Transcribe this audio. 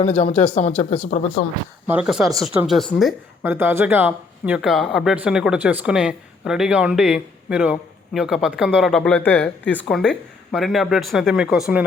జమ చేస్తామని చెప్పేసి ప్రభుత్వం మరొకసారి సిస్టమ్ చేసింది. మరి తాజాగా ఈ యొక్క అప్డేట్స్ అన్ని కూడా చేసుకుని రెడీగా ఉండి మీరు ఈ యొక్క పథకం ద్వారా డబ్బులు అయితే తీసుకోండి. మరిన్ని అప్డేట్స్ అయితే మీకోసం నేను.